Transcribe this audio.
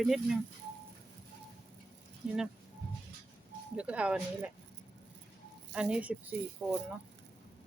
นิดนึง นี่นะ เดี๋ยวก็เอาอันนี้แหละ อันนี้14 โครนเนาะ